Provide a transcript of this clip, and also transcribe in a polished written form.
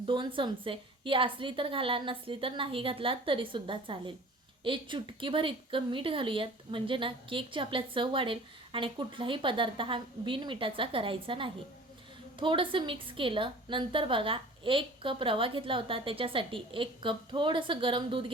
2 चमचे. ही असली तर घाला, नसली तर नाही घातला तरीसुद्धा चालेल. एक चुटकीभर इतकं मीठ घालूयात, म्हणजे ना केकची आपल्या चव वाढेल आणि कुठलाही पदार्थ हा बिनमिठाचा करायचा नाही. थोडंसं मिक्स केलं. नंतर बघा 1 कप रवा घेतला होता, त्याच्यासाठी 1 कप थोडंसं गरम दूध.